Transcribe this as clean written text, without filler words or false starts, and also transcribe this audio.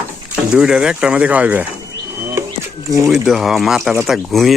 দুইটার একটার মধ্যে খাওয়াইবে। ওই দেহ মাথা টাথা ঘুমিয়ে।